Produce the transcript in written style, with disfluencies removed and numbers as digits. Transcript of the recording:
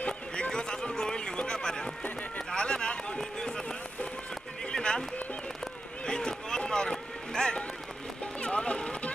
एक दिवस असंच गोव्याला निघू काय पाण्या झालं ना, 2-3 दिवसाचं सुट्टी निघली ना, गोवाच मारू काय. चालेल.